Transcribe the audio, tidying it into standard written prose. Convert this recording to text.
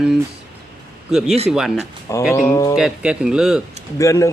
เกือบ20 วันน่ะ แกถึงเลิก เดือนหนึ่ง